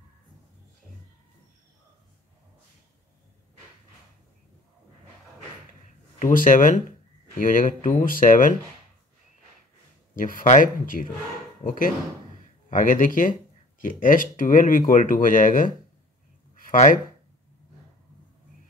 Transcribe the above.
27, ये हो जाएगा 2 7, ये 5 0। ओके, आगे देखिए ये S12 equal to हो जाएगा 5।